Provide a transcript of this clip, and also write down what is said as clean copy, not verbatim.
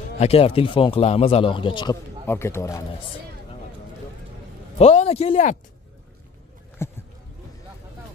Akalar, telefon qilamiz, aloqaga chiqib olib ketaveramiz. Ona kelyapti.